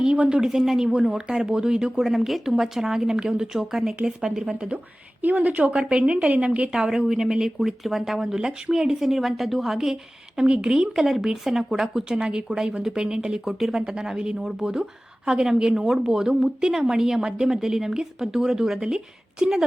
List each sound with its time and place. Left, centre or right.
0.0 s a woman's voice: centre
5.2 s a woman's voice: right
6.7 s a woman's voice: centre
8.4 s a woman's voice: centre